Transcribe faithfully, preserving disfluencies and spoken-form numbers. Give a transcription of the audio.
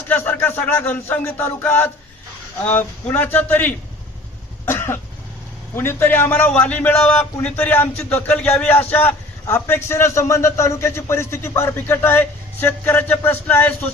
असल्यासारखा सगळा घनसावंगी तालुका आज अ, कुणाच्या तरी कुणीतरी आम्हाला वाली मिळावा, कुणीतरी आमची दखल घ्यावी अशा अपेक्षेने संबंध तालुक्याची परिस्थिती फार बिकट आहे. शेतकऱ्याचे प्रश्न आहे.